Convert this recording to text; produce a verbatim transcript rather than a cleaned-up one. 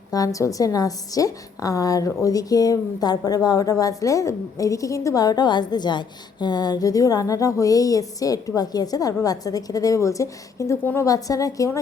গান চলছে, নাচছে। আর ওইদিকে তারপরে বারোটা বাজলে, এদিকে কিন্তু বারোটা বাজতে যায়, যদিও রান্নাটা হয়েই এসছে, একটু বাকি আছে, তারপর বাচ্চাদের খেতে দেবে বলছে, কিন্তু কোনো বাচ্চারা কেউ না।